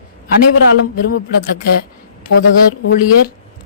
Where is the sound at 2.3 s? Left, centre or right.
Left.